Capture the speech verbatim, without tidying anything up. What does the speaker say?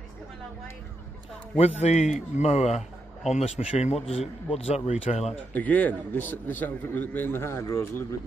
With the mower on this machine, what does it? What does that retail at? Again, this this outfit with it being the hydro is a little bit